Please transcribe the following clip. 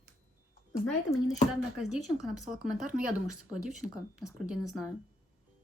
Знаєте, мені нещодавно якась дівчинка написала коментар, ну, я думаю, що це була дівчинка, насправді не знаю.